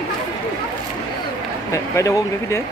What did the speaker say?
बायदेव, अबेनिफ्राय फैदो?